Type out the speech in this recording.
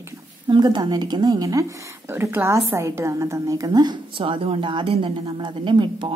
നമുക്ക് തന്നിരിക്കുന്നത് ഇങ്ങനെ ഒരു ക്ലാസ് ആയിട്ടാണ് തന്നേക്കുന്നത്. സോ അതുകൊണ്ട് ആദ്യം തന്നെ നമ്മൾ അതിന്റെ മിഡ്